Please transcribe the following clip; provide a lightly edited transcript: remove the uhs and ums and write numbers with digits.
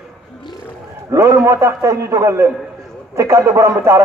Loolu moo tax tey ñu jógal leen ci kàddu borom bi taala.